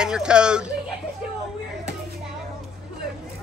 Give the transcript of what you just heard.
And your code.